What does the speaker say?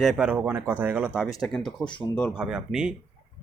যাই পার হোক, অনেক কথা হয়ে গেল। তাবিজটা কিন্তু খুব সুন্দরভাবে আপনি